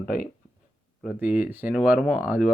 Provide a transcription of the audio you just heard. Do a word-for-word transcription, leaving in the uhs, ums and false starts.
ఉంటాయి. ప్రతి శనివారము, ఆదివారం.